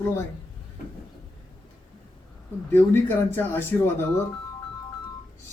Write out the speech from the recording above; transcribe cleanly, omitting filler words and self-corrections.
नाही, पण देवणीकरांच्या आशीर्वादावर.